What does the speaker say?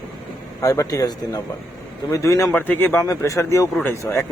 হ্যাঁ, এবার ঠিক আছে 3 নাম্বার। তুমি 2 নাম্বার থেকে বামে প্রেসার দিয়ে উপরে উঠাইছো, 1।